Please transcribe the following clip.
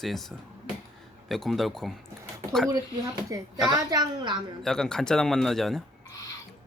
있어. 매콤달콤. 더블 X 합체 짜장 라면. 약간 간짜장 맛 나지 않냐?